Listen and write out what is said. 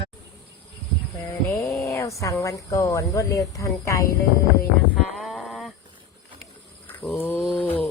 มาแล้วสั่งวันก่อนรวดเร็วทันใจเลยนะคะ นี่